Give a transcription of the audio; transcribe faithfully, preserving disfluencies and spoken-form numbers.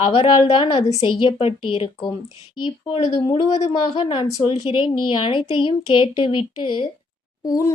அவரால் தான் அது செய்யப்பட்டிருக்கும். இப்பொழுது முழுவதுமாக நான் சொல்கிறேன், நீ அனைத்தையும் கேட்டுவிட்டு உன்.